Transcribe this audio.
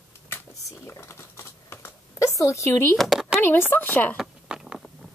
Let's see here. This little cutie, her name is Sasha.